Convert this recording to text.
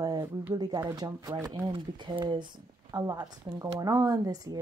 But we really got to jump right in because a lot's been going on this year.